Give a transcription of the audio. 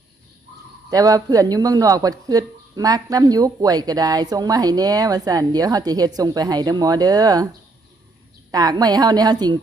แต่ว่าเพื่อนอยู่เมืองนอกเพิ่นคิดมักนำอยู่กล้วยก็ได้ส่งมาให้แหน่ว่าซั่นเดี๋ยวเฮาจะเฮ็ดส่งไปให้เด้อหมอเด้อ ตากมาให้เฮาแหน่เฮาสิ